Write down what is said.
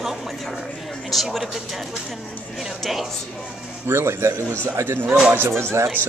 Home with her, and she would have been dead within, days. Really, that it was. I didn't realize it was that.